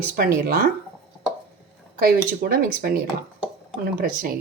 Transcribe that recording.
Mix பண்ணிடலாம். கை வச்சு கூட மிக்ஸ் பண்ணிடலாம், ஒன்றும் பிரச்சனை இல்லை.